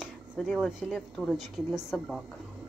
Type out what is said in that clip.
Сварила филе в турочке для собак.